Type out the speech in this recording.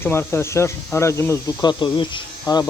Arkadaşlar, aracımız Ducato 3. Araba.